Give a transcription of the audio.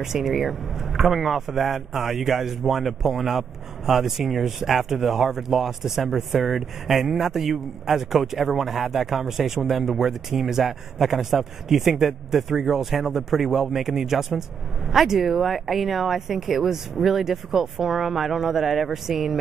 Senior year. Coming off of that, you guys wound up pulling up the seniors after the Harvard loss December 3rd. And not that you, as a coach, ever want to have that conversation with them, but where the team is at, that kind of stuff. Do you think that the three girls handled it pretty well, making the adjustments? I do. I think it was really difficult for them. I don't know that I'd ever seen